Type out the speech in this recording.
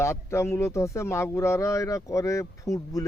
জাতটা মূলত হচ্ছে মাগুরারা এরা করে ফুট বলে।